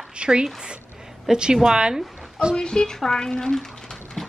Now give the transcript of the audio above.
Treats that she won. Oh, is she trying them?